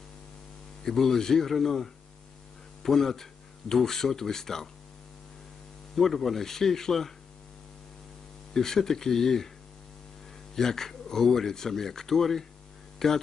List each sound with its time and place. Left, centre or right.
0.8 s speech: centre
5.9 s speech: centre
8.5 s speech: centre
10.5 s speech: centre